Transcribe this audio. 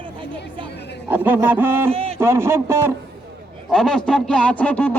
আজকে মাঠের দর্শকদের অবস্থান কি আছে কি?